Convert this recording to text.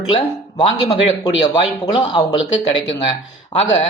வாங்கி மகிழக்கூடிய வாய்ப்புகளும் அவங்களுக்கு கிடைக்குங்க. ஆக.